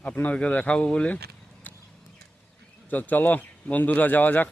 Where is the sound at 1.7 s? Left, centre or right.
Left.